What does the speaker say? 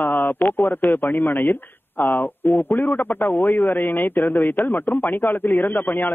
போக்குவரத்து பணிமனையில் குளிரூட்டப்பட்ட ஓய்வு அறையினை திறந்து வைத்தல் மற்றும் பணிக்காலத்தில் இறந்த பணியாளர்.